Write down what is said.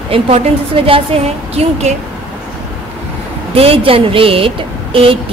Importance इस वजह से है क्योंकि they generate ATP।